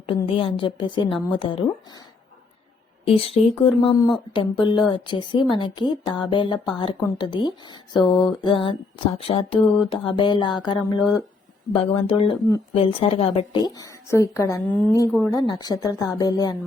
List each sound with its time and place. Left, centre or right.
0.0 s speech: left
3.0 s a woman's voice: left